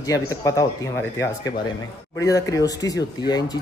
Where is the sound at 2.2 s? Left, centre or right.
Centre.